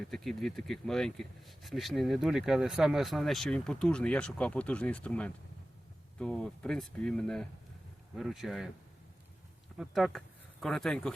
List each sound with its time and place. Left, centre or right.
0.1 s speech: centre
9.7 s speech: centre